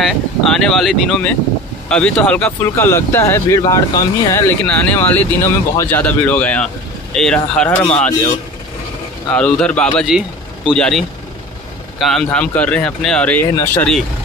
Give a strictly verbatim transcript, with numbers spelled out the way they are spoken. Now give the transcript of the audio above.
है आने वाले दिनों में। अभी तो हल्का फुल्का लगता है, भीड़ भाड़ कम ही है, लेकिन आने वाले दिनों में बहुत ज़्यादा भीड़ हो गया यहाँ। ये रहा हर हर महादेव, और उधर बाबा जी पुजारी काम धाम कर रहे हैं अपने। और ये है नर्सरी।